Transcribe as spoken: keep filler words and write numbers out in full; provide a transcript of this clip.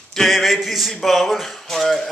Dave A P C Bowman, or